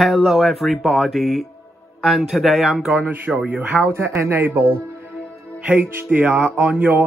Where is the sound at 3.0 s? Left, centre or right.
Right.